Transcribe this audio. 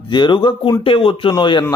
జరుగకుంటే వచ్చునో ఎన్న.